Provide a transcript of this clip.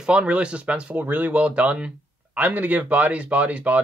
Fun, really suspenseful, really well done. I'm going to give Bodies, Bodies, Bodies.